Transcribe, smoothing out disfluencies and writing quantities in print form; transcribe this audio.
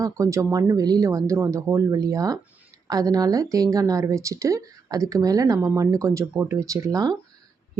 கொஞ்சம் மண் வெளியில் வந்துடும் அந்த ஹோல் வழியாக. அதனால் தேங்காய் நார் வச்சுட்டு அதுக்கு மேலே நம்ம மண் கொஞ்சம் போட்டு வச்சிடலாம்.